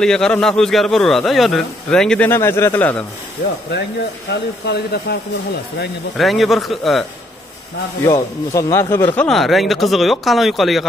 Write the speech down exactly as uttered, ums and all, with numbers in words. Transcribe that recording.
Qarab narx o'zgarib boraveradi, yo rangidan ham ajratiladimi? Yo'q, rangi qalin yupqaligida farqi bir xolos. Rangi bir Rangi bir xil, yo'q, misol narxi bir xil, ha, rangda qizig'i yo'q, qalin yupqaligiga.